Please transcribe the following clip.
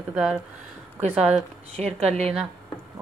के साथ शेयर कर लेना।